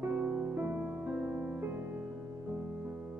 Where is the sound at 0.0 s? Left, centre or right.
Right.